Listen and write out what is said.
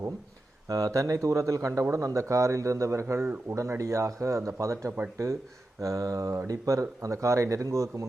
தன்னை தூரத்தில் கண்டவுடன் அந்த காரில் இருந்தவர்கள் உடனடியாக அந்த பதற்றப்பட்டு டிப்பர் அந்த காரை நெருங்குவதற்கு முன்.